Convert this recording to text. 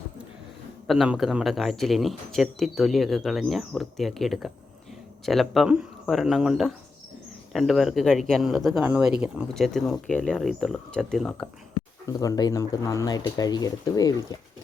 അപ്പം നമുക്ക് നമ്മുടെ കാച്ചിലിനി ചെത്തി തൊലിയൊക്കെ കളഞ്ഞ് വൃത്തിയാക്കി എടുക്കാം. ചിലപ്പം ഒരെണ്ണം കൊണ്ട് 2 പേർക്ക് കഴിക്കാനുള്ളത് കാണുമായിരിക്കും. നമുക്ക് ചെത്തി നോക്കിയാലേ അറിയത്തുള്ളൂ. ചെത്തി നോക്കാം. അതുകൊണ്ടുപോയി നമുക്ക് നന്നായിട്ട് കഴുകിയെടുത്ത് വേവിക്കാം.